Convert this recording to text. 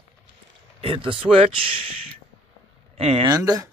Hit the switch, and